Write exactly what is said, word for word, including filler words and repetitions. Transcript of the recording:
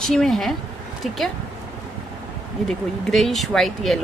में है, ठीक है। ये देखो, ये greyish white yellow.